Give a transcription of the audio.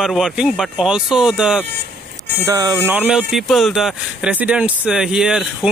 Are working, but also the normal people, the residents here.